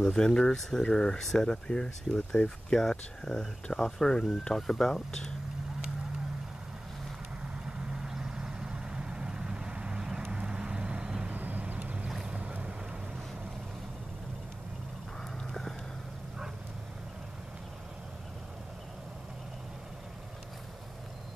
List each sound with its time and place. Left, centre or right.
0.0 s speech: centre
7.5 s vehicle: centre
11.3 s vehicle: right
11.7 s boat: right
15.3 s a sound: centre